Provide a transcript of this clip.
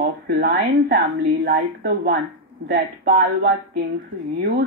Of lion family like the one that Palva kings used.